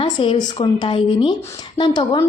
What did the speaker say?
ಸೇರಿಸ್ಕೊತಾ ಇದ್ದೀನಿ. ನಾನು ತೊಗೊಂಡು.